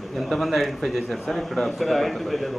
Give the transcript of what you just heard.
ఎంతమంది ఐడెంటిఫై చేశారు సార్ ఇక్కడ? ఇక్కడ ఐడెంటిఫై లేదు.